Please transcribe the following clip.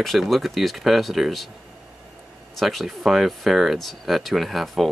Actually, look at these capacitors. It's actually 5 farads at 2.5 volts.